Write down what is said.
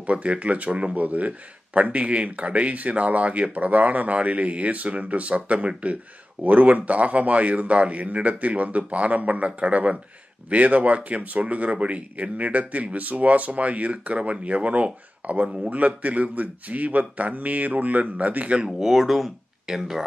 38 சொல்லும்போது, பண்டிகையின் கடைசி நாளாகிய பிரதான நாளிலே இயேசு நின்று சத்தமிட்டு, ஒருவன் தாகமாயிருந்தால் என்னிடத்தில் வந்து பானம் பண்ண கடவன். வேத வாக்கியம் சொல்லுகிறபடி என்னிடத்தில் விசுவாசமாய் இருக்கிறவன் எவனோ அவன் உள்ளத்திலிருந்து ஜீவ தண்ணீருள்ள நதிகள் ஓடும் என்றார்.